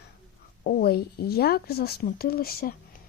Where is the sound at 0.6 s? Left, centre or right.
Left.